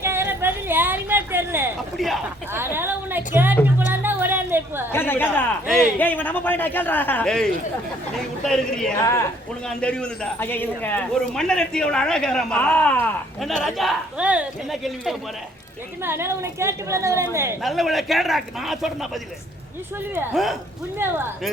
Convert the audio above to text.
கேக்குற பதில் யாருமே தெரியல. அப்படியா? அதனால உன்னை கேட்டு போலாம் தான் ஓடாந்து இப்போ. கேள்றா கேள்றா. ஏய். ஏய், இவன் நம்ம பையன்டா, கேள்றா. டேய், நீ விட்டா இருக்கிறியே, உனக்கு அந்த அறிவு வந்துதா? ஐயா, இல்லைங்க. ஒரு மன்னர் எடுத்து எவ்வளவு அழகா கேக்குறான். என்ன ராஜா, என்ன கேள்வி கேட்க போற? எதுவுமே அதனால உன்னை கேட்டு போலாம் தான் ஓடாந்து. நல்ல வேலை கேடுறா, நான் சொல்றேன் பதில். நீ சொல்லுவியா? உண்மையாவா?